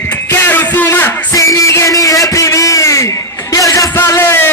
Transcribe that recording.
Quero fumar sem ninguém me reprimir. E eu já falei.